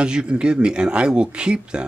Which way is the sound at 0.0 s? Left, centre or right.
Centre.